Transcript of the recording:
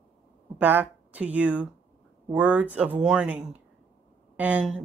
back to you words of warning and